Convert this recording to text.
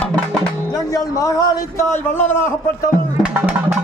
எங்கள் மாகாளித்தாய் வல்லவனாகப்பட்டவள்.